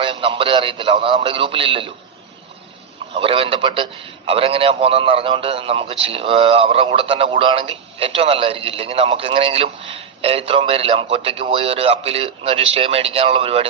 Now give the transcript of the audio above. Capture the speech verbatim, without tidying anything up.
Number അറിയത്തില്ല, ഒന്നാമത് നമ്മുടെ ഗ്രൂപ്പിലില്ലല്ലോ. അവരെ ബന്ധപ്പെട്ട് അവരെങ്ങനെയാ പോകുന്നതെന്ന് അറിഞ്ഞുകൊണ്ട് നമുക്ക് അവരുടെ കൂടെ തന്നെ കൂടുകയാണെങ്കിൽ ഏറ്റവും നല്ലതായിരിക്കും. ഇല്ലെങ്കിൽ നമുക്ക് എങ്ങനെയെങ്കിലും ഇത്രയും പേരില്ല, നമുക്ക് ഒറ്റയ്ക്ക് പോയി ഒരു അപ്പീൽ ഒരു സ്റ്റേ മേടിക്കാനുള്ള പരിപാടി.